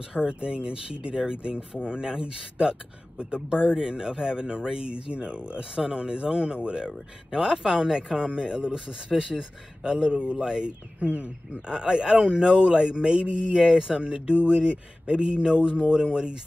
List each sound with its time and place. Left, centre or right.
0.4 s speech: right
11.0 s speech: right
11.7 s speech: right